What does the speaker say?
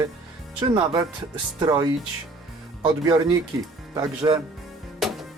czy nawet stroić odbiorniki. Także.